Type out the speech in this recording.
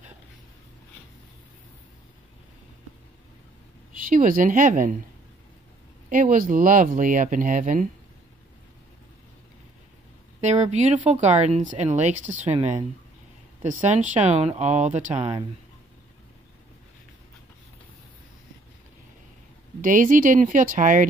She was in heaven. It was lovely up in heaven. There were beautiful gardens and lakes to swim in. The sun shone all the time. Daisy didn't feel tired.